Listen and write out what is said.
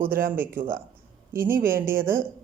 കുതിരാൻ വയ്ക്കുക. ഇനി വേണ്ടിയത്.